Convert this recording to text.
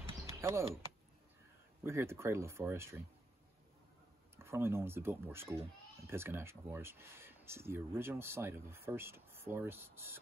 Hello! We're here at the Cradle of Forestry, formerly known as the Biltmore School in Pisgah National Forest. This is the original site of the first forest